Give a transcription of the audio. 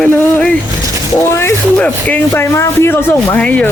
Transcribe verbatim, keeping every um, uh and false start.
ไปเลย โอ้ยคือแบบเกรงใจมากพี่เขาส่งมาให้เยอะ